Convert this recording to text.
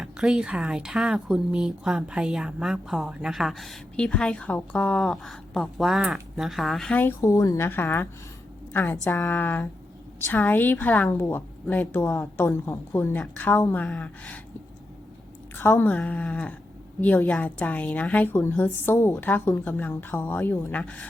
คลี่คลายถ้าคุณมีความพยายามมากพอนะคะ พี่ไพ่เขาก็บอกว่านะคะให้คุณนะคะ อาจจะ ใช้พลังบวกในตัวตนของคุณเนี่ยเข้ามา เยียวยาใจนะ ให้คุณฮึดสู้ถ้าคุณกำลังท้ออยู่นะ